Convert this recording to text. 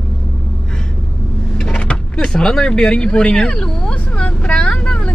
சடனா இப்படி இறங்கி போறீங்க?